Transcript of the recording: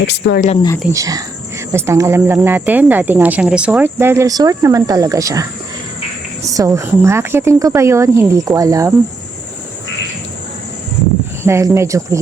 Explore lang natin siya. Basta ang alam lang natin, dati nga siyang resort dahil resort naman talaga siya. So, kung haakyatin ko pa yon, hindi ko alam. Dahil medyo creepy.